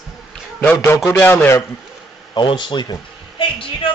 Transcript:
No, don't go down there. Owen's sleeping. Hey, do you know?